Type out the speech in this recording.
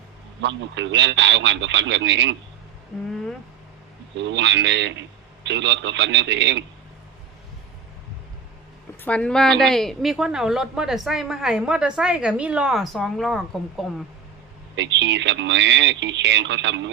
บางถือหลายๆ หันก็ฝันแบบนี้เอง ถือหันเลย ซื้อรถก็ฝันจังซี่เอง ฝันว่าได้มีคนเอารถมอเตอร์ไซค์มาให้ มอเตอร์ไซค์ก็มีล้อสองล้อกลม ๆ ไปขี่ซ้ำแหม ขี่แข่งเขาซ้ำ